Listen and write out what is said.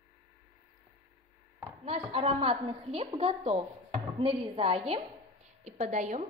Наш ароматный хлеб готов. Нарезаем и подаем.